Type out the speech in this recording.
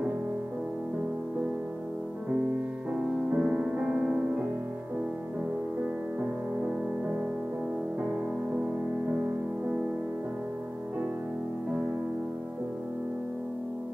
(no speech)